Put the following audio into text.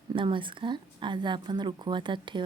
नमस्कार, आज आपण रुखवतात ठेवा.